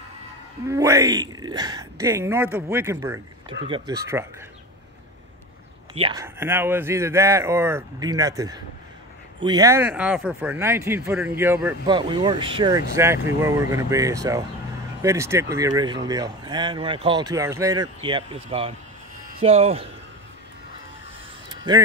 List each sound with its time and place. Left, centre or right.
0.7 s speech: centre
5.9 s speech: centre
21.5 s a sound: centre